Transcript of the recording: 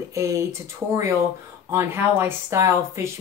A tutorial on how I style fish